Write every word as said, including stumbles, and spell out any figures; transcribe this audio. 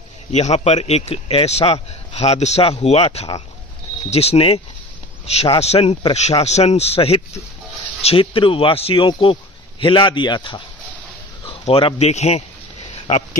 यहाँ पर एक ऐसा हादसा हुआ था जिसने शासन प्रशासन सहित क्षेत्रवासियों को हिला दिया था। और अब देखें अब।